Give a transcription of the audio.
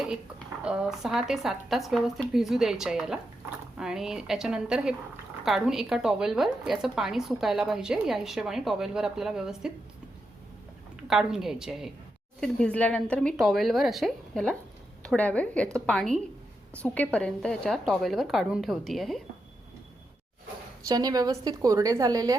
एक 6 ते 7 तास व्यवस्थित भिजू द्यायचे आहे याला आणि याच्यानंतर हे काढून एका टॉवेलवर याचं पाणी सुकायला पाहिजे. या हिशोबाने टॉवेलवर आपल्याला व्यवस्थित काढून घ्यायचे आहे. व्यवस्थित भिजल्यानंतर मी टॉवेलवर असे याला थोड्या वेळ याचं पाणी सुकेपर्यंत याच्या टॉवेलवर काढून ठेवती आहे. चणे व्यवस्थित कोरडे झालेले.